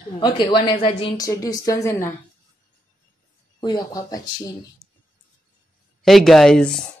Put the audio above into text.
Okay, wanaweza jiintroduce. Tuanze na huyu ako hapa chini. Hey guys.